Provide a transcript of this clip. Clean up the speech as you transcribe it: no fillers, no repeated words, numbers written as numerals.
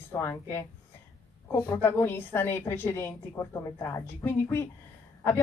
Anche coprotagonista nei precedenti cortometraggi. Quindi qui abbiamo